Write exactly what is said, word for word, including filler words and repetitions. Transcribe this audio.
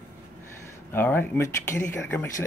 All right, Mister Kitty, gotta go make sure.